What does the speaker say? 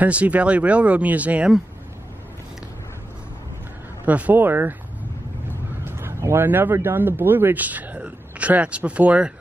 Tennessee Valley Railroad Museum before. Well, I've never done the Blue Ridge tracks before.